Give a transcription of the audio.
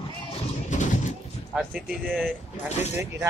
हर्षित इधर।